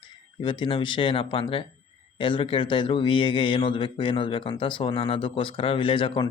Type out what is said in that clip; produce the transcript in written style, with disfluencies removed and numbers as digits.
ಇವತ್ತಿನ ವಿಷಯ ಏನಪ್ಪ ಅಂದರೆ, ಎಲ್ಲರೂ ಕೇಳ್ತಾಯಿದ್ರು ವಿಎಗೆ ಏನು ಓದಬೇಕು, ಏನು ಓದಬೇಕು ಅಂತ. ಸೊ ನಾನು ಅದಕ್ಕೋಸ್ಕರ ವಿಲೇಜ್ ಅಕೌಂಟ್.